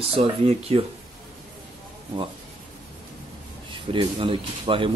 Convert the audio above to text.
Só vim aqui, ó. Ó. Esfregando aqui que vai remover.